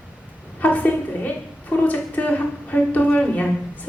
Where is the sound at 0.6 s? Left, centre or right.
Left.